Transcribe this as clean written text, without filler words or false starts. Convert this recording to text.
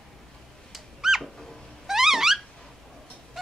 (no speech)